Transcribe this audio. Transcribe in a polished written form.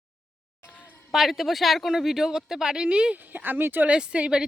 বাড়িতে বসে আর কোনো ভিডিও করতে পারিনি, আমি চলে এসেছি এই বাড়ি।